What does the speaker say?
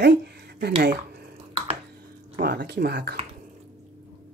هنايا. Voilà كيما هكا.